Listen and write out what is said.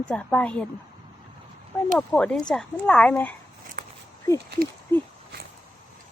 จ้ะ ป่าเห็ด แม่นว่าโพดเด้จ้ะ มันหลายแหม พี้ พี้ พี้